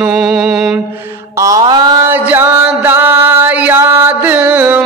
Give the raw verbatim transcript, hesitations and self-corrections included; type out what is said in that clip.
आ जांदा याद।